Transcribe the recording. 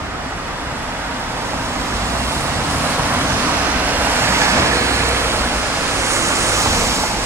(no speech)